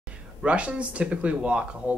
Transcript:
Russians typically walk a whole